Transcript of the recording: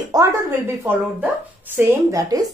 The order will be followed the same, that is.